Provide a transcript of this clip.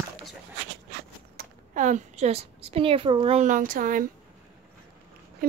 Just it's been here for a real long time.